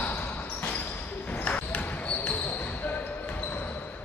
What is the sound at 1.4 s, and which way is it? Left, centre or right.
Basketball bounce, left.